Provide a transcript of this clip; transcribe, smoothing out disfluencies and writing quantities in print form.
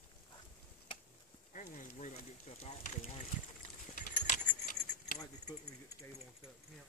I don't want to worry about getting stuff out for lunch. I like to cook when we get stable and set up camp.